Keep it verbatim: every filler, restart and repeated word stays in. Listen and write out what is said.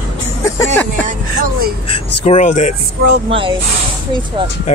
Hey man, you totally squirreled it. Squirreled my tree trunk.